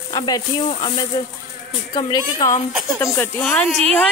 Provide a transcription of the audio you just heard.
अब बैठी हूँ, अब मैं तो कमरे के काम ख़त्म करती हूँ। हाँ जी, हाँ।